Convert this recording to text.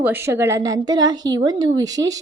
ವರ್ಷಗಳ ನಂತರ ಈ ಒಂದು ವಿಶೇಷ.